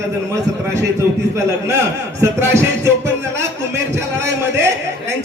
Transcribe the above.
जन्म, 1734 ला लग्न, 1754 ला कुमेरच्या लढाईमध्ये.